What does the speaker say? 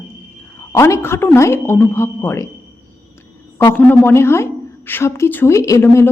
অনেক ঘটনাই অনুভব করে। কখনো মনে হয় সব কিছুই এলোমেলো।